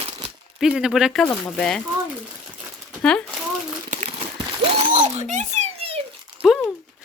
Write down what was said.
Birini bırakalım mı be? Hayır. Ha? Hayır. Oo, en sevdiğim. Bu mu?